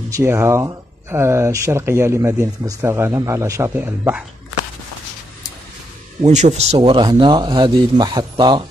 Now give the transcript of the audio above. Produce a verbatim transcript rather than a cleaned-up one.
الجهة الشرقية لمدينة مستغانم على شاطئ البحر. ونشوف الصور هنا، هذه المحطة.